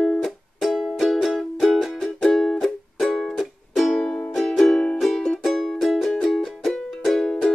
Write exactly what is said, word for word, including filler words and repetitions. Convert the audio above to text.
(no speech)